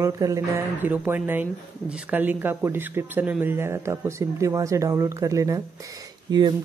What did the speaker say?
कर लेना है 0.9, जिसका लिंक आपको डिस्क्रिप्शन में मिल जाएगा। तो आपको सिंपली वहाँ से डाउनलोड कर लेना है।